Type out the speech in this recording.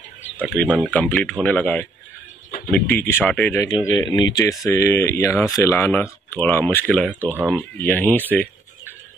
तकरीबन कंप्लीट होने लगा है। मिट्टी की शॉर्टेज है क्योंकि नीचे से यहाँ से लाना थोड़ा मुश्किल है, तो हम यहीं से।